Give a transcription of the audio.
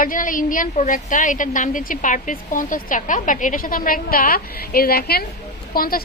Original Indian প্রোডাক্টটা, এটার দাম দিচ্ছি পার পিস 50 টাকা। বাট এটার সাথে আমরা একটা, এই দেখেন 50।